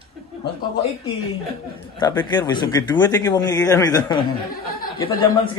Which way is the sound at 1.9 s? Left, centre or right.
Centre.